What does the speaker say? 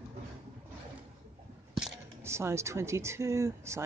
Size 22, size